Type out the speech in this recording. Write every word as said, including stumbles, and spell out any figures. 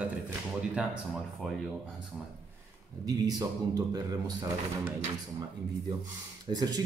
Tre per comodità, insomma, il foglio, insomma, diviso appunto per mostrarlo meglio, insomma, in video. L'esercizio.